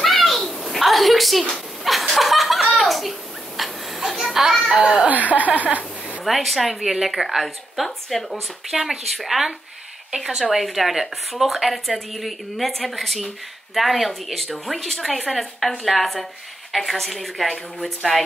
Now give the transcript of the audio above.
Nee! Oh, Luxie. Oh. Uh-oh. Wij zijn weer lekker uit bad. We hebben onze pyjamaatjes weer aan. Ik ga zo even daar de vlog editen die jullie net hebben gezien. Daniel die is de hondjes nog even aan het uitlaten. En ik ga eens heel even kijken hoe het bij